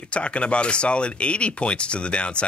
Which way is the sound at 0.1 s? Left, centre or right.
Left.